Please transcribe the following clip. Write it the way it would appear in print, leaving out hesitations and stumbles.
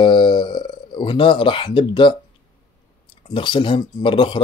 وهنا راح نبدا نغسلهم مرة أخرى.